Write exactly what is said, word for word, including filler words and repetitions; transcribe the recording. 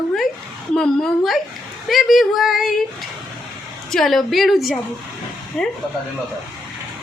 White, mamma white, baby white. চলো বেরু যাবো। হ্যাঁ।